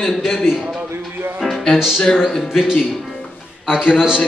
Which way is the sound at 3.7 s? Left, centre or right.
Right.